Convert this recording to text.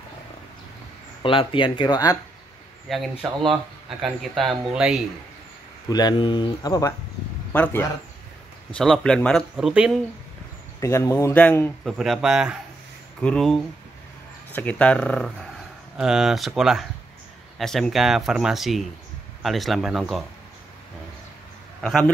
Pelatihan qiraat yang insya Allah akan kita mulai bulan apa, Pak? Maret ya? Insya Allah bulan Maret rutin dengan mengundang beberapa guru sekitar sekolah SMK Farmasi Al-Islam Pehnongko. Alhamdulillah.